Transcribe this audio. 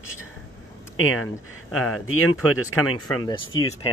And the input is coming from this fuse panel.